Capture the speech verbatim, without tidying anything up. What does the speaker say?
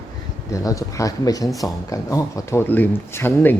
เดี๋ยวเราจะพาขึ้นไปชั้น สอง กันอ้อขอโทษลืมชั้นหนึ่ง